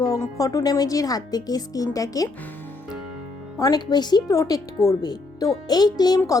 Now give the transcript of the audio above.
এবং ফটো ড্যামেজের হাত থেকে স্কিনটাকে অনেক বেশি প্রোটেক্ট করবে। তো এই ক্লেম।